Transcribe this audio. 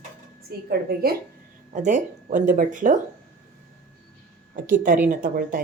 ಸಿಹಿ ಕಡುಬಿಗೆ ಅದೇ ಒಂದು ಬಟ್ಲು ಅಕ್ಕಿ ತರಿನ ತಗೊಳ್ತಾ.